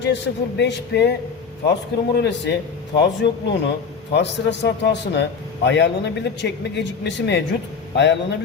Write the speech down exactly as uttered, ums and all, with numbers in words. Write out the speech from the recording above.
C sıfır beş P faz koruma rölesi faz yokluğunu, faz sırası hatasını, ayarlanabilir çekme gecikmesi mevcut. Ayarlanabilir.